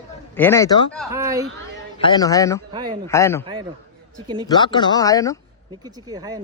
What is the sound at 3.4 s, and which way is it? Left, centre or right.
Speech, centre.